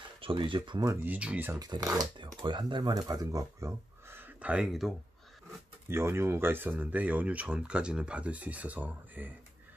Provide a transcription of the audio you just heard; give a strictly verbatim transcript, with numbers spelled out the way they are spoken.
저도 이 제품을 이 주 이상 기다린 것 같아요. 거의 한 달 만에 받은 것 같고요. 다행히도 연휴가 있었는데 연휴 전까지는 받을 수 있어서, 예.